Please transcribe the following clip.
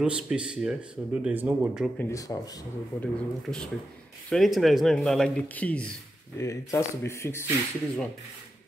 Space here, so though there is no wardrobe in this house, but there is a wardrobe space. So anything that is not in there, like the keys, it has to be fixed. You see this one.